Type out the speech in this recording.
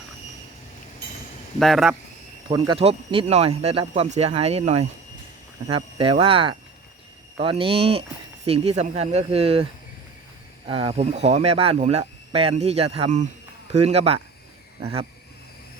ได้รับผลกระทบนิดหน่อย ได้รับความเสียหายนิดหน่อย นะครับ แต่ว่า ตอนนี้สิ่งที่สำคัญก็คือ ผมขอแม่บ้านผมแล้วแปลนที่จะทำพื้นกระบะ นะครับ